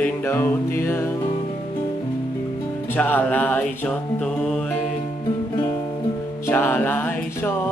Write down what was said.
Tình đầu tiên trả lại cho tôi, trả lại cho.